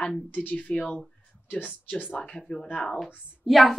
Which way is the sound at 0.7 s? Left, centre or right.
Left.